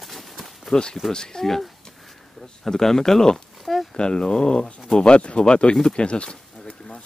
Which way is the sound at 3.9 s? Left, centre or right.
Centre.